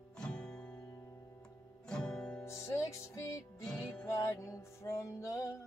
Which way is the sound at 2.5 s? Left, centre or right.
Left.